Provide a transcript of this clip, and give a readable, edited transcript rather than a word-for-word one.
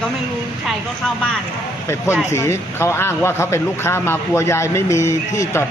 ก็ไม่รู้ลูกชายก็เข้าบ้าน ไปพ่นสีเขาอ้างว่าเขาเป็นลูกค้ามากลัวยายไม่มีที่จอด